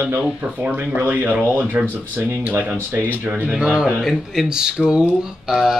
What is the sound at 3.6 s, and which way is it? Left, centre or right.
Speech, centre.